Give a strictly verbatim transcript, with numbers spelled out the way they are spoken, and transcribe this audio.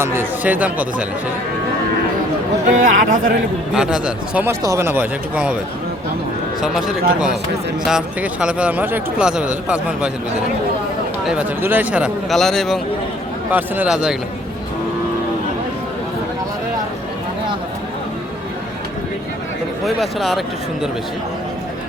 দাম দিয়েছে, সেই দাম কত চাইলেন? সেই আট হাজার হলে। আট হাজার। ছ মাস তো হবে না বয়স, একটু কম হবে। ছ মাসের একটু কম হবে, চার থেকে সাড়ে পাঁচ মাস একটু প্লাস হবে, পাঁচ মাস বয়সের ভিতরে। এই বাচ্চা দুটাই সারা কালার এবং পার্সেন্টের রাজা এগুলো। তবে ওই বাচ্চাটা আর একটু সুন্দর বেশি।